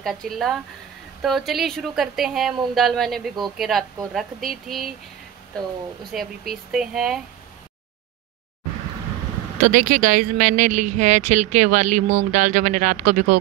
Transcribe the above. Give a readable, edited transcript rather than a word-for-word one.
का चिल्ला। तो चलिए शुरू करते हैं। मूंग दाल मैंने भिगो के रात को रख दी थी, तो उसे अभी पीसते हैं। तो देखिए गाइस, मैंने ली है छिलके वाली मूंग दाल जो मैंने रात को भिगो।